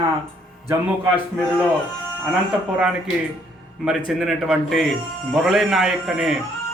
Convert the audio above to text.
జమ్మూ కాశ్మీర్లో అనంతపురానికి మరి చెందినటువంటి మురళీ నాయక్ అనే